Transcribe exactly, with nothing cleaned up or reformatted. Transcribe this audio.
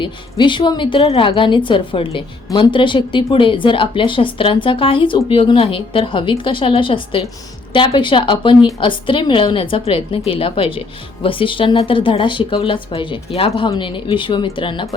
विश्वामित्र रागाने चरफडले. मंत्रशक्तीपुढे जर आपल्या शस्त्रांचा काहीच उपयोग नाही तर हवीत कशाला शस्त्रे? त्यापेक्षा आपणही अस्त्रे मिळवण्याचा प्रयत्न केला पाहिजे. वसिष्ठांना तर धडा शिकवलाच पाहिजे. या भावनेने विश्वामित्रांना.